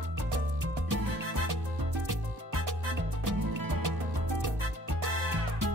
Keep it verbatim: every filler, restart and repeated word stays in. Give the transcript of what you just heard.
(no speech)